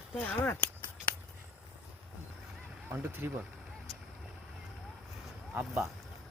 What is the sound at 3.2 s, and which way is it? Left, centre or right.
Speech, right.